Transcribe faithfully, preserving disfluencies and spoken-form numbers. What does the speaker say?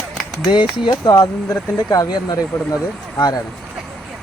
ദേശീയ സ്വാതന്ത്ര്യത്തിന്റെ കവി എന്നറിയപ്പെടുന്നത് ആരാണ്?